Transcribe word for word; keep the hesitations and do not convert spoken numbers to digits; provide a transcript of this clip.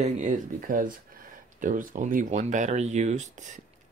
Thing is because there was only one battery used.